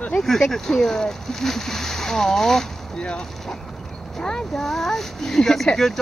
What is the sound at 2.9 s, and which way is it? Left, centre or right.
Speech, centre.